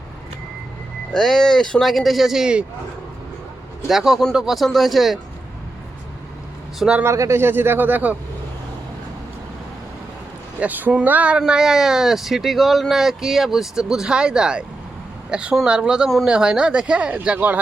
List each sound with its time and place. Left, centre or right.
1.1 s speech: centre
3.8 s speech: centre
7.0 s speech: right
10.6 s speech: right
16.0 s speech: centre
16.3 s speech: centre